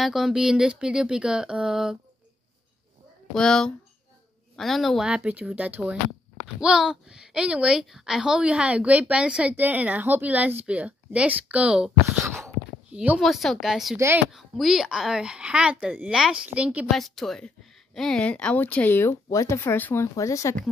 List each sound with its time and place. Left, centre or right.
0.0 s a woman's voice: centre
3.3 s a woman's voice: centre
5.0 s a woman's voice: right
6.4 s a woman's voice: centre; by 11.7 s right
13.2 s a woman's voice: centre
13.6 s a woman's voice: centre
16.4 s a woman's voice: right
16.9 s a woman's voice: centre
18.2 s speech: left
18.9 s speech: left
19.3 s speech: left
19.6 s speech: left
20.0 s speech: left